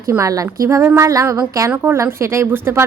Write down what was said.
মারলাম। কিভাবে মারলাম এবং কেন করলাম সেটাই বুঝতে পার।